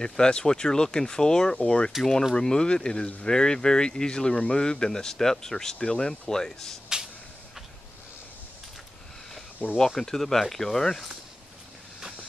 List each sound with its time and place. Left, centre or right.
0.0 s speech: centre
2.0 s speech: centre
2.3 s speech: left
9.8 s speech: centre